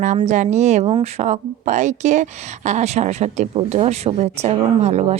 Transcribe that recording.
জানিয়ে এবং সবাইকে সরস্বতী পুজোর শুভেচ্ছা এবং ভালোবাসা।